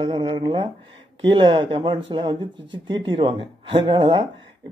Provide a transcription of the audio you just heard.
கீழே கமெண்ட்ஸில் வந்து தீட்டிடுவாங்க. அதனால தான்.